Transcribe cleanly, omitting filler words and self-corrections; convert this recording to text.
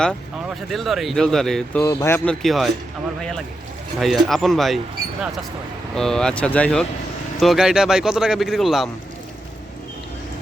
আমার বাসা দেলদুয়ারে। দেলদারে। তো ভাই আপনার কি হয়? আমার ভাইয়া লাগে। ভাইয়া, আপন ভাই? না, চাস্তো ভাই। ও আচ্ছা, যাই হোক। তো গাড়িটা ভাই কত টাকা বিক্রি করলাম?